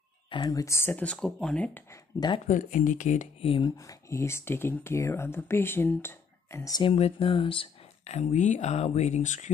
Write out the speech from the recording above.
And with stethoscope on it, that will indicate him he is taking care of the patient. And same with nurse. And we are wearing.